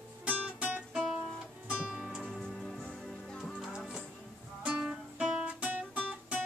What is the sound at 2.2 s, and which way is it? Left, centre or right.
Music, centre.